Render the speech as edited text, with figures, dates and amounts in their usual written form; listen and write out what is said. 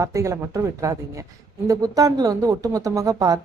வார்த்தைகளை மட்டும் விட்டுறாதீங்க. இந்த புத்தாண்டில் வந்து ஒட்டுமொத்தமாக.